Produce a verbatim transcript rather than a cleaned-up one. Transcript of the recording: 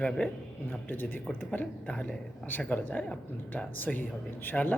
এভাবে আপনি যদি করতে পারেন তাহলে আশা করা যায় আপনারটা সহি হবে ইনশাআল্লাহ।